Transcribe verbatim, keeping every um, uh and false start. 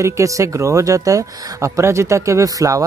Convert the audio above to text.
तरीके से ग्रो हो जाता है। अपराजिता के भी फ्लावर।